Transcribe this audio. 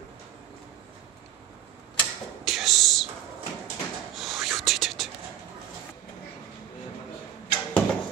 Yes. You did it.